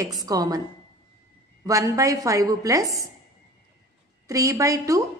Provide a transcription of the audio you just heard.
X common, 1 by 5 plus 3 by 2.